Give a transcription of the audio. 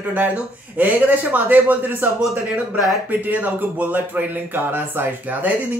ഉണ്ടായിരുന്നു. ഏകദേശം അതേപോലത്തെ ഒരു സംഭവം തന്നെയാണ് ബ്രാഡ് പിറ്റിനെ നമുക്ക് ബുള്ളറ്റ് ട്രെയിനിലും കാണാൻ സാധിച്ചിട്ടില്ല. അതായത്.